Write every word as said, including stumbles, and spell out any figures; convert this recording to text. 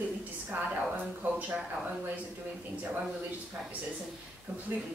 Discard our own culture, our own ways of doing things, our own religious practices, and completely.